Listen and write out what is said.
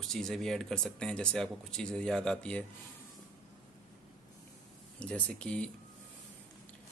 चीज़ें भी ऐड कर सकते हैं, जैसे आपको कुछ चीज़ें याद आती है, जैसे कि।